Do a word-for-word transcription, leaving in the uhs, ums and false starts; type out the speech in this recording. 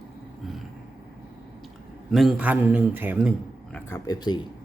หนึ่งพันหนึ่งแถมหนึ่งนะครับ FC.